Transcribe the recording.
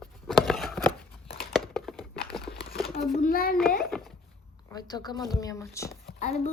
Aa, bunlar ne? Ay takamadım yamaç. Anne.